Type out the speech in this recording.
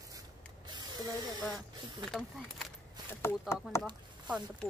ก็เลยแบบว่าที่จริงต้องใส่ตะปูตอกมันบ่ ท่อนตะปู